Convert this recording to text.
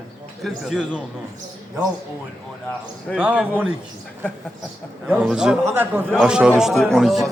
210. Ya 10 10. Tamam 12. Alıcı aşağı düştü 12.